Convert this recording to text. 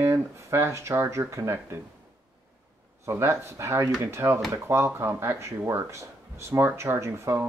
And fast charger connected. So that's how you can tell that the Qualcomm actually works. Smart charging phone.